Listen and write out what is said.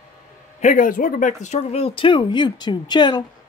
Hey guys, welcome back to Struggleville 2 YouTube channel.